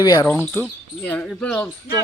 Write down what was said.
વેરો હતું. પેલો.